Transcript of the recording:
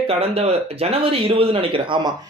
கடந்த ஜனவரி 20 நினைக்கிறேன். ஆமா,